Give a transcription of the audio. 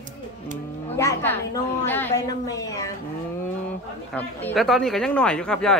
ยายก็น้อยๆ ไปนำแม่ ครับ แต่ตอนนี้ก็ยังน้อยอยู่ครับยาย